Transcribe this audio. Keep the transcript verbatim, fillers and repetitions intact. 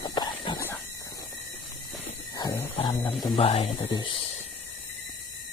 Paramdam na. Ano, paramdam itong bahay na to, guys.